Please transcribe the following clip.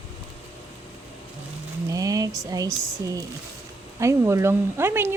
Next, I see. Ay, walang, ay, may new.